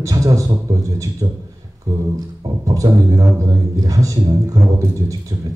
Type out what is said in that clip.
찾아서 또 이제 직접 그 법사님이나 무당님들이 하시는 그런 것도 이제 직접.